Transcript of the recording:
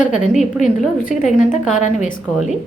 కదండి, ఇప్పుడు ఇందులో రుచికి తగినంత కారాన్ని వేసుకోవాలి.